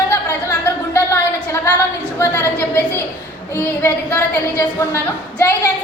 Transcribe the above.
ప్రజలందరూ గుండెల్లో ఆయన చిరకాలం నిలిచిపోతారని చెప్పేసి ఈ వేదిక ద్వారా తెలియజేసుకుంటున్నాను. జై జనసేన.